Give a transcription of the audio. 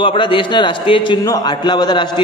તો આપણા દેશના રાષ્ટ્રીય ચિહ્નો આટલા બધા રાષ્ટ્રીય.